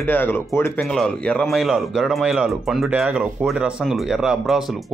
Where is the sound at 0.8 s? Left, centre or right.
Centre.